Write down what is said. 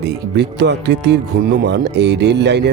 বৃত্ত আকৃতির ঘূর্ণমান এই রেল লাইনের।